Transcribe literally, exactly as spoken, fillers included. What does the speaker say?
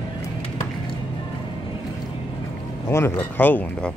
I wanted a cold one though.